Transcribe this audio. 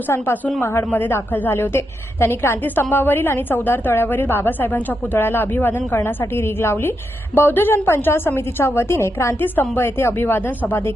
दिवसांपासून महाडमध्ये दाखल झाले होते. त्यांनी क्रांतीस्तंभावरील आणि चौदार तळ्यावरील बाबासाहेबांच्या पुतळ्याला अभिवादन करण्यासाठी रीघ लावली. बौद्धजन पंचायत समितीच्या वतीने क्रांतीस्तंभ येथे अभिवादन सभा देखील.